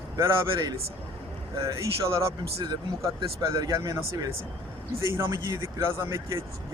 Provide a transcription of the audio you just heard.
Beraber eylesin. İnşallah Rabbim size de bu mukaddes beldere gelmeye nasip eylesin. Biz de ihramı giydik. Birazdan Mekke'ye.